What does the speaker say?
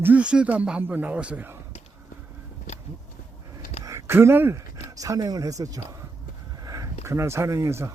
뉴스에도 한번 나왔어요. 그날 산행을 했었죠. 그날 산행에서.